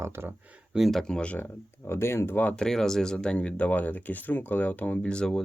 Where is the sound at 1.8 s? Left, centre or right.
Left.